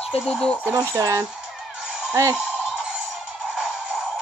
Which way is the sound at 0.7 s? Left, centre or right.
Right.